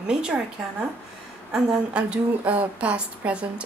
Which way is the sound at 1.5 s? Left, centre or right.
Centre.